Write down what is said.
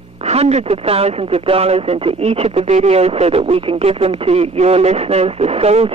hundreds of thousands of dollars into each of the videos so that we can give them to your listeners, the Soul.